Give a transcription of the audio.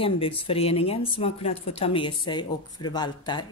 Hembygdsföreningen som har kunnat få ta med sig och förvalta.